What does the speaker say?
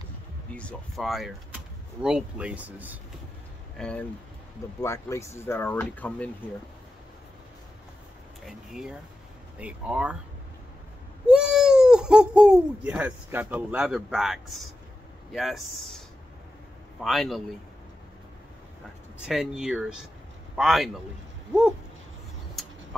These are fire rope laces and the black laces that already come in here. And here they are. Woo! Yes, got the leather backs. Yes. Finally. After 10 years, finally. Woo!